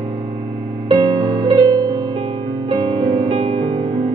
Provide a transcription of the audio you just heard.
(no speech)